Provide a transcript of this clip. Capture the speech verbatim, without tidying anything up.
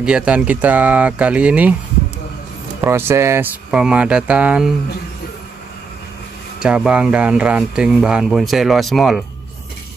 Kegiatan kita kali ini proses pemadatan cabang dan ranting bahan bonsai loas small.